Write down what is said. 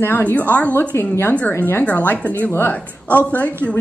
Now, and you are looking younger and younger. I like the new look. Oh, thank you.